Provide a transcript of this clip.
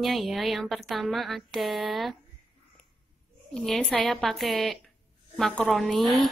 Ya, yang pertama ada ini, saya pakai makaroni.